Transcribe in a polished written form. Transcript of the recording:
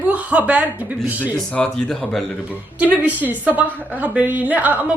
Bu haber gibi bir şey. Bizdeki saat 7 haberleri bu. Gibi bir şey. Sabah haberiyle ama.